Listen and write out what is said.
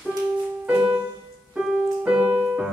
(no speech)